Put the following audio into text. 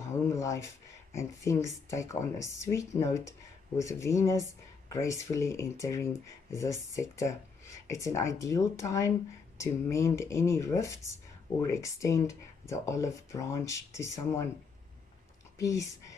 Home life and things take on a sweet note with Venus gracefully entering this sector. It's an ideal time to mend any rifts or extend the olive branch to someone. Peace.